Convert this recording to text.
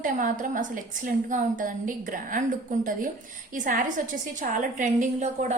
మాత్రం అసలు ఎక్సలెంట్గా ఉంటుందండి, గ్రాండ్ లుక్ ఉంటుంది. ఈ శారీస్ వచ్చేసి చాలా ట్రెండింగ్లో కూడా.